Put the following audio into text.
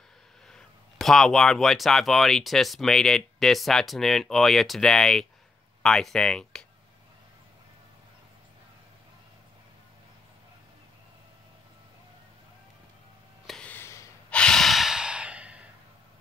Part 1, which I've already just made it this afternoon earlier today, I think.